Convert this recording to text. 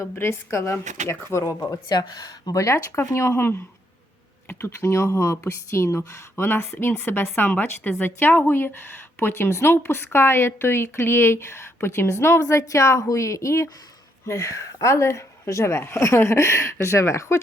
Бризкала, як хвороба, оця болячка в нього. Тут в нього постійно, він себе сам, бачите, затягує, потім знов пускає той клей, потім знов затягує, але живе. Живе. Хоч